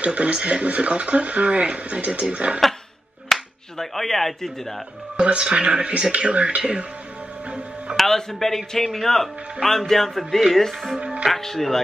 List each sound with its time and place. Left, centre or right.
0.0 s speech: right
3.3 s speech: centre
5.1 s speech: right
7.9 s speech: centre
11.0 s music: right
11.3 s speech: centre